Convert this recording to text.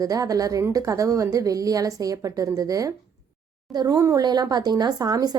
அதில் 2 கதவு வந்து வெள்ளியால் செய்யப்பட்டிருந்தது. இந்த ரூம் உள்ளேலாம் பார்த்தீங்கன்னா சாமி.